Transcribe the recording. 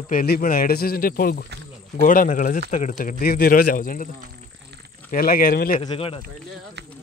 पहली बनाए से घोड़ा निकला से तगड़े तगड़े धीरे धीरे हो जाओ तो पहला गैर में ले रहे घोड़ा।